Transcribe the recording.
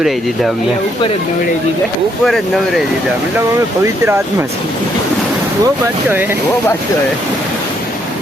નવરાઈ દીધા અમને. ઉપર જ નવડાવી દીધા. ઉપર જ નવરાઈ દીધા, મતલબ અમે પવિત્ર આત્મા છીએ. વો બાત તો હે. વો બાત તો હે.